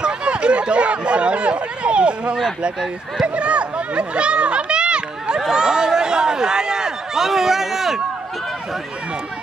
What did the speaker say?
You remember that black guy used to? Vamos, Ryan! Vamos, Ryan!